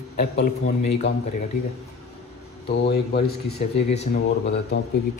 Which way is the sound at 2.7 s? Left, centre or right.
Left.